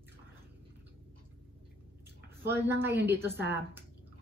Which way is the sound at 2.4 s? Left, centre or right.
Centre.